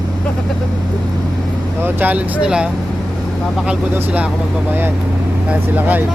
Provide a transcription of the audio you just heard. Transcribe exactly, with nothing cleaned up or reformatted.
So challenge nila, papakalbo daw sila, ako magbabayad. Kaya sila kay.